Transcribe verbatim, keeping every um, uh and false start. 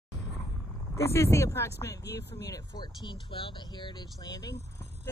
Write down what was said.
This is the approximate view from Unit fourteen twelve at Heritage Landing.